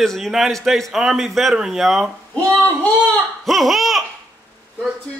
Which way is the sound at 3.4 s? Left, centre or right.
Centre.